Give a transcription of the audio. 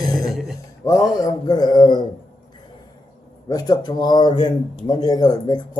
Well, I'm gonna rest up tomorrow. Then Monday I gotta make a